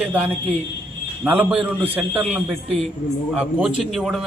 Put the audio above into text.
దానికి 42 సెంటర్లను పెట్టి ఆ కోచింగ్ ఇవ్వడమే.